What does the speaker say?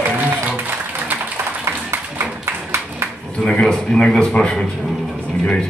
Вот иногда спрашивают, играете.